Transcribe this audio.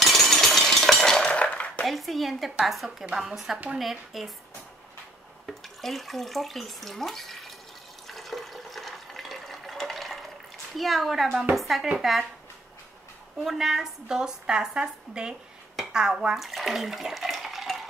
El siguiente paso que vamos a poner es el jugo que hicimos. Y ahora vamos a agregar unas 2 tazas de agua limpia.